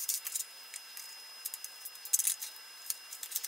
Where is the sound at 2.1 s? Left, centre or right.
Centre.